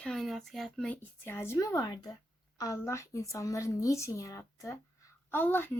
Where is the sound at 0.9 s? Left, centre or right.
Left.